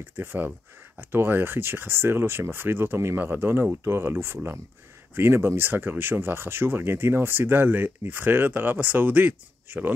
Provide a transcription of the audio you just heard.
כתפיו. התואר היחיד שחסר לו, שמפריד אותו ממרדונה, הוא תואר אלוף עולם. והנה במשחק הראשון והחשוב, ארגנטינה מפסידה לנבחרת ערב הסעודית. שלא.